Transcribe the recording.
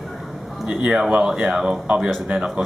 Yeah, well, obviously then of course.